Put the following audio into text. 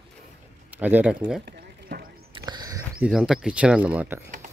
అదే రకంగా ఇదంతా కిచెన్ అన్నమాట.